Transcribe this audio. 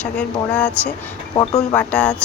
শাকের বড়া আছে, পটল বাটা আছে।